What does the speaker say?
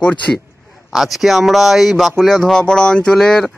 করছি। আজকে আমরা এই বাকুলিয়া ধোয়াপাড়া অঞ্চলের